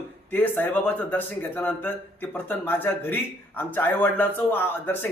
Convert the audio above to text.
ते साईबाबाचं दर्शन घेतल्यानंतर ते प्रथम माझ्या घरी आमच्या आईवडिलाचं दर्शन.